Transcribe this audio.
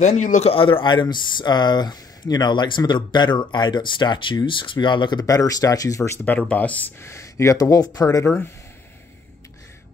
Then you look at other items, you know, like some of their better item statues, because we gotta look at the better statues versus the better busts. You got the Wolf Predator.